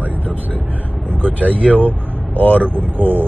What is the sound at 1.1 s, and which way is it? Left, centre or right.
Vehicle, right.